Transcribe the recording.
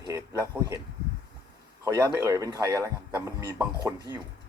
เหตุแล้วเขาเห็น ขออนุญาตไม่เอ่ยเป็นใครกันแล้วกันแต่มันมีบางคนที่อยู่